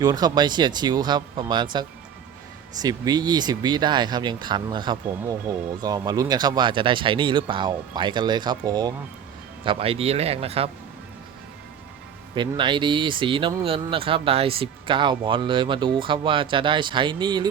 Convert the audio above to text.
โยนเข้าไปเฉียดชิวครับ ประมาณสัก 10 วิ20 วิได้ครับยังทันนะครับผมโอ้โห ก็มาลุ้นกันครับว่าจะได้ shiny หรือเปล่าไปกันเลยครับผม กับ ID แรกนะครับ เป็น ID สีน้ำเงินนะครับ ได้ 19 บอลเลยมาดูครับว่าจะได้ shiny หรือ